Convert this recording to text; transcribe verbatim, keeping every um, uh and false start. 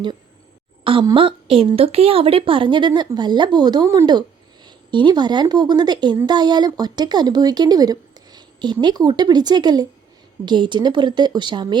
അമ്മ എന്തൊക്കെയാ അവിടെ പറഞ്ഞതെന്ന് വല്ല ബോധവുമുണ്ടോ? ഇനി വരാൻ പോകുന്നത് എന്തായാലും ഒറ്റയ്ക്ക് അനുഭവിക്കേണ്ടി വരും. എന്നെ കൂട്ടുപിടിച്ചേക്കല്ലേ. ഗേറ്റിന് പുറത്ത് ഉഷാമ്മയെ.